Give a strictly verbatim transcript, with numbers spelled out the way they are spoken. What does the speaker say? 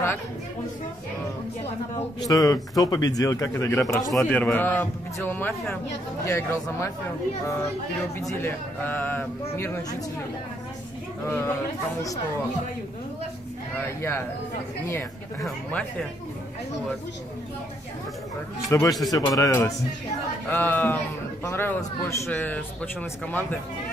Что, кто победил, как эта игра прошла первая? А, победила мафия. Я играл за мафию. А, переубедили а, мирных жителей а, к тому, что а, я не мафия. Вот. Что больше всего понравилось? А, понравилась больше сплоченность команды.